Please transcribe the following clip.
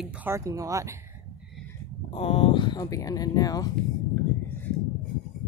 Parking lot, all abandoned now.